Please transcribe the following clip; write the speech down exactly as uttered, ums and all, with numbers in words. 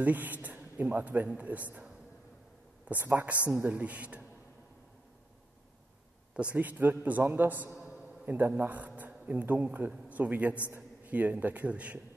Licht im Advent ist, das wachsende Licht. Das Licht wirkt besonders in der Nacht, im Dunkel, so wie jetzt hier in der Kirche.